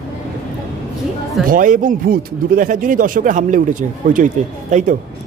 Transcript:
ভয় এবং ভূত দুটো দেখার জন্যই দর্শকরা হামলে উঠেছে হইচইতে, তাই তো?